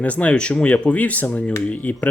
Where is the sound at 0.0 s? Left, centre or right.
Centre.